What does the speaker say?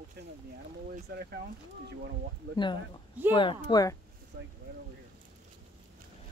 Of the animal is that I found. Did you want to look No. at that? Yeah. Where? Where? It's like right over here.